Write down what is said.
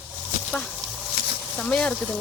அப்பா, செம்மையாக இருக்குதுங்க.